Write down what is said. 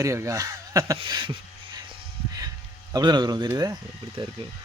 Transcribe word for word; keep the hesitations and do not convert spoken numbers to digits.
இருக்கா? அப்படிதானே வரும் தெரியுது. அப்படித்தான் இருக்கு.